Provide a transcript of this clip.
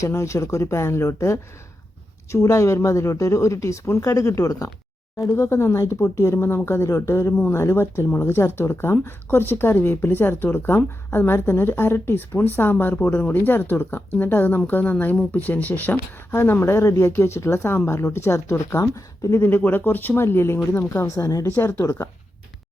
എണ്ണ ഒഴിച്ച് കൊടുക്കുക. ഒരു പാനിലോട്ട് ചൂടായി വരുമ്പോൾ അതിലോട്ട് ഒരു ടീസ്പൂൺ കടുക് ഇട്ട് കൊടുക്കാം. കടുകൊക്കെ നന്നായിട്ട് പൊട്ടി വരുമ്പോൾ നമുക്കതിലോട്ട് ഒരു 3-4 വറ്റൽമുളക് ചേർത്ത് കൊടുക്കാം. കുറച്ച് കറിവേപ്പില ചേർത്ത് കൊടുക്കാം. അതുമാതിരി തന്നെ ഒരു അര ടീസ്പൂൺ സാമ്പാർ പൗഡറും കൂടിയും ചേർത്ത് കൊടുക്കാം. എന്നിട്ട് അത് നമുക്ക് നന്നായി മൂപ്പിച്ചതിന് ശേഷം അത് നമ്മുടെ റെഡിയാക്കി വെച്ചിട്ടുള്ള സാമ്പാറിലോട്ട് ചേർത്ത് കൊടുക്കാം. പിന്നെ ഇതിന്റെ കൂടെ കുറച്ച് മല്ലിയിലയും കൂടി നമുക്ക് അവസാനമായിട്ട് ചേർത്ത് കൊടുക്കാം.